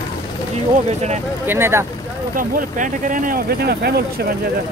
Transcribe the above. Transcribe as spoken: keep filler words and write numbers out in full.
जी, वो बेचना है। किन्ने दा? ओदा मुल पैंठ करे ने, और बेचना फाइनल छवंजा दा।